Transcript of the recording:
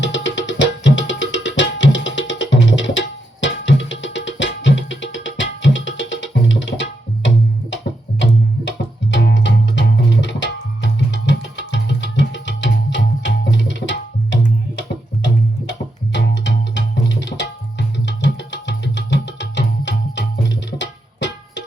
(no speech)